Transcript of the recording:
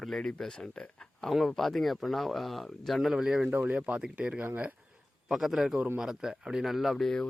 Lady patient அவங்க பார்த்தீங்க அப்படின்னா ஜன்னல் வழியாக விண்டோ வழியாக பார்த்துக்கிட்டே இருக்காங்க. பக்கத்தில் இருக்க ஒரு மரத்தை அப்படி நல்லா அப்படியே.